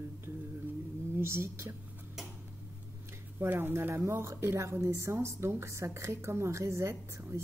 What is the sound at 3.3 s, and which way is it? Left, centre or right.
A woman's voice, right.